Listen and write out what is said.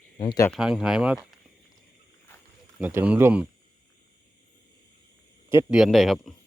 หลังจากห่างหายมา น่าจะร่วม 7 เดือนได้ครับ